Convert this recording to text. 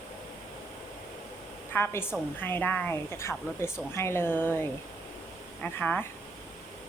ถ้าไปส่งให้ได้จะขับรถไปส่งให้เลย นะคะ